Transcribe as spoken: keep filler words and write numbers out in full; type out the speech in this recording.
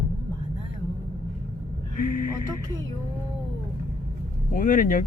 너무 많아요. 어떡해요. 오늘은 여기.